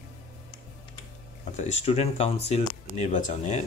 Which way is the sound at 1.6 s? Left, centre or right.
Left.